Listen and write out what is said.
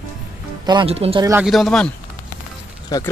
Kita lanjut mencari lagi teman-teman. Kira-kira.